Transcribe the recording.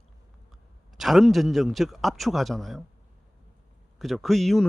자름 전정, 즉 압축하잖아요. 그죠? 그 이유는